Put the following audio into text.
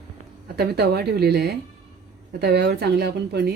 आता मी तवा ठेवलेला आहे. तव्यावर चांगला आपण पनीर.